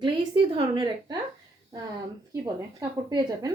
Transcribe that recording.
Glossy ধরনের একটা কি বলে কাপড় পেয়ে যাবেন।